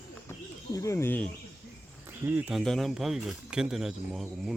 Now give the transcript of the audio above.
이러니 그 단단한 바위가 견뎌내지 못하고.